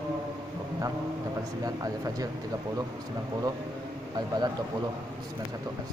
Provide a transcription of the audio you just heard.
26, 89, Al-Fajr 30, 90, Al-Balad 20, 91.